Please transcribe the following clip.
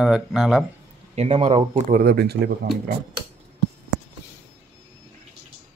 அதனால என்ன மாதிரி அவுட்புட் வருது அப்படின்னு சொல்லி இப்போ காமிக்கிறேன்.